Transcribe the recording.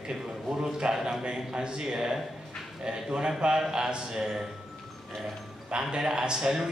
که ورود کردن به این قضیه، دو نفر از بندر عسلویه.